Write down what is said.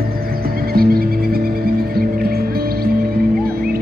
(no speech)